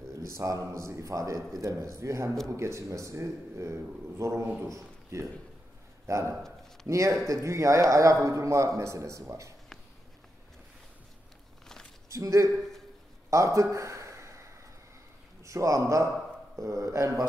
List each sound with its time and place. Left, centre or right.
0.4 s a man's voice: right
6.9 s a man's voice: right
11.6 s a sound: centre
12.1 s a man's voice: right
13.3 s a sound: right
15.4 s a man's voice: right